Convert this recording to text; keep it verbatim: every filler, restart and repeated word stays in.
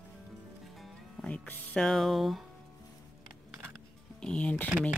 like so, and to make